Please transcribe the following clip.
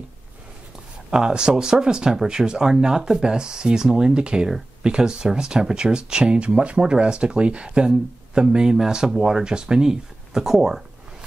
So surface temperatures are not the best seasonal indicator because surface temperatures change much more drastically than the main mass of water just beneath the core.